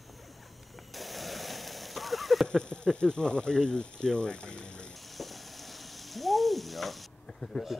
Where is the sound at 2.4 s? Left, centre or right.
Left.